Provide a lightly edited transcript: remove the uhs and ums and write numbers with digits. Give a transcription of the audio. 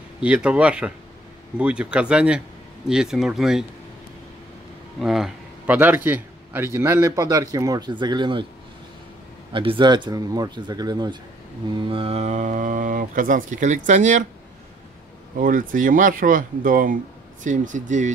И это ваше. Будете в Казани, если нужны подарки, оригинальные подарки, можете заглянуть. Обязательно можете заглянуть в Казанский коллекционер, улица Ямашева, дом 79.